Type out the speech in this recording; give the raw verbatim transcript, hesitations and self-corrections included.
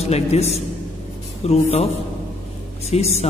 Like this, root of C.